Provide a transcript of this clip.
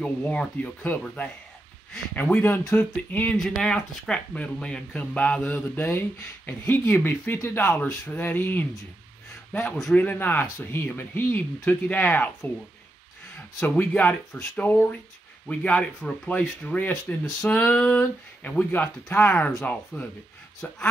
Your warranty will cover that. And we done took the engine out. The scrap metal man come by the other day, and he give me $50 for that engine. That was really nice of him, and he even took it out for me. So we got it for storage, we got it for a place to rest in the sun, and we got the tires off of it. So